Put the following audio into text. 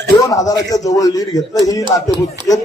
2000च्या जवळ लीड घेतलं. ही नातेपुते.